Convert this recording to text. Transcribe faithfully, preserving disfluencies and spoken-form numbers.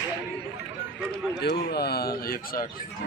देऊ अं, एक साठ.